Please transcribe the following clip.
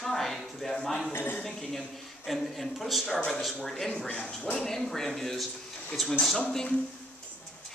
Tied to that mind below thinking, and put a star by this word engrams. What an engram is, it's when something